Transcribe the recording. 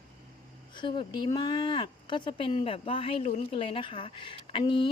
คือแบบดีมาก ก็จะเป็นแบบว่าให้ลุ้นกันเลยนะคะ อันนี้